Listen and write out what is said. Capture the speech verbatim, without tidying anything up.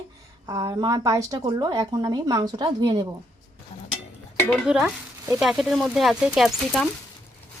আর মা পায়েসটা করলো, এখন আমি মাংসটা ধুয়ে নেব। বন্ধুরা, এই প্যাকেটের মধ্যে আছে ক্যাপসিকাম।